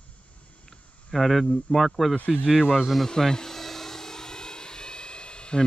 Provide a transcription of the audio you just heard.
I didn't mark where the CG was in this thing. And